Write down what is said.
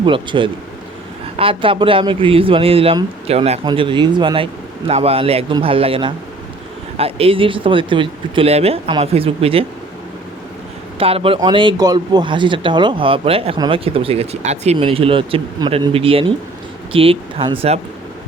Blog ছেড়ে দিই। আর তারপরে আমি একটু রিলস বানিয়ে দিলাম, কেননা এখন যেহেতু রিলস বানাই, না বানালে একদম ভালো লাগে না। আর এই রিলসটা তোমরা দেখতে চলে যাবে আমার ফেসবুক পেজে। তারপরে অনেক গল্প হাসি ঠাট্টা হলো, হওয়ার পরে এখন আমরা খেতে বসে গেছি। আজকে মেনু ছিল হচ্ছে mutton biryani, cake, Thums Up.